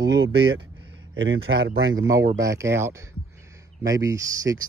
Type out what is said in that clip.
A little bit and then try to bring the mower back out maybe 6